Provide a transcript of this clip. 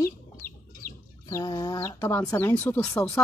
فطبعا سامعين صوت الصوصوه.